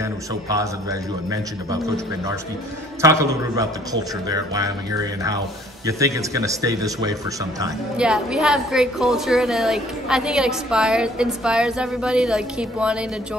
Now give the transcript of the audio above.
It was so positive, as you had mentioned, about Coach Bednarski. Talk a little bit about the culture there at Wyoming Area and how you think it's going to stay this way for some time. Yeah, we have great culture, and I think it inspires everybody to keep wanting to join.